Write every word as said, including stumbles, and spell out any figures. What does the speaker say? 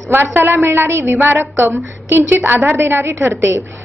वारसाला मिळणारी विमा रक्कम किंचित आधार देणारी ठरते.